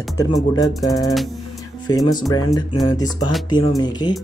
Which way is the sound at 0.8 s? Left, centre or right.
Centre.